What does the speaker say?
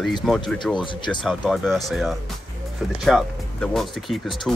These modular drawers are just how diverse they are. For the chap that wants to keep his tool